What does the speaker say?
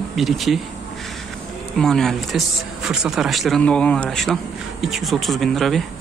1.2 manuel vites, fırsat araçlarında olan araçtan 230 bin lira bir.